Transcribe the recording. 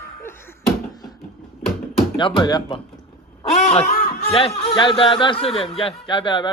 Yapma öyle, yapma. Bak gel gel beraber söyleyelim, gel gel beraber.